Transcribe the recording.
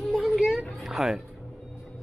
万元？はい。